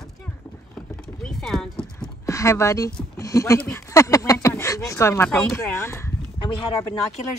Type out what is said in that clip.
We found. Hi, buddy. What did we went to the Coi mặt ông. Playground and we had our binoculars.